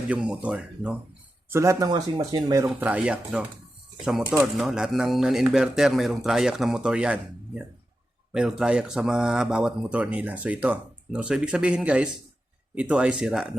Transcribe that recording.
Yung motor, no? So lahat ng washing machine mayroong triac, no? Sa motor, no? Lahat ng non-inverter mayroong triac na motor yan. Yan. Mayroong triac sa mga bawat motor nila. So ito, no? So ibig sabihin guys, ito ay sira, no?